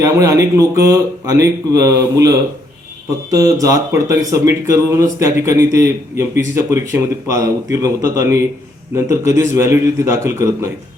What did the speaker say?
त्यामुळे अनेक लोक, अनेक मुलं फक्त जात पडताळणी सबमिट करूनच त्या ठिकाणी ते MPSCच्या परीक्षेमध्ये उत्तीर्ण होतात आणि नंतर कधीच व्हॅलिडिटी दाखल करत नाहीत.